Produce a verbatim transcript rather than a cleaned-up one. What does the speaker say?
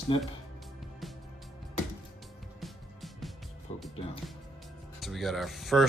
Snip. Poke it down. So we got our first.